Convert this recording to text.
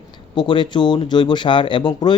পুকুরে চুন, জৈব সার এবং